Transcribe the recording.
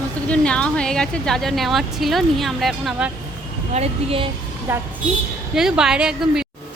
সমস্ত কিছু নেওয়া হয়ে গেছে, যা যা নেওয়ার ছিল নিয়ে আমরা এখন আবার ঘরের দিকে যাচ্ছি, যেহেতু বাইরে একদম।